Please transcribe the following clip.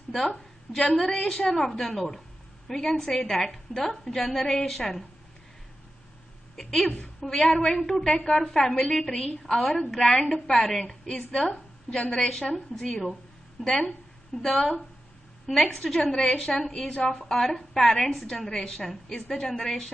The generation of the node. We can say that the generation. If we are going to take our family tree, our grandparent is the generation 0. Then the next generation is of our parents' generation, is the generation.